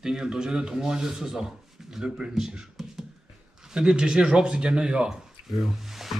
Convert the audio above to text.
དེ་ངས་རྡོ་རྗེ་ལ་དུང་དབང་ཆ་སུ་ཟ་འདི་ཚོ་པི་རིན་ཊི་བྱེད། དེ་འགྲེལ་བཤད་རོབ་ཙམ་རྒྱབ་ན་ཡོད། ཡོད།